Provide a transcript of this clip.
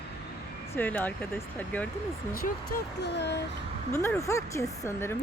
Şöyle arkadaşlar, gördünüz mü? Çok tatlılar. Bunlar ufak cins sanırım.